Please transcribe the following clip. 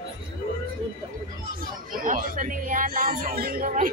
Sa niya na ang building gamay.